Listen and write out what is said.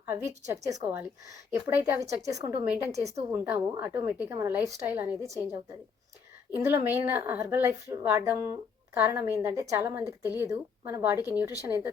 అవి చెక్ చేసుకోవాలి. ఎప్పుడైతే అవి చెక్ చేసుకుంటూ మెయింటైన్ చేస్తూ ఉంటామో ఆటోమేటిక్గా మన లైఫ్ స్టైల్ అనేది చేంజ్ అవుతుంది. ఇందులో main herbal life వాడడం కారణం ఏంటంటే చాలామందికి తెలియదు మన బాడీకి న్యూట్రిషన్ ఎంత.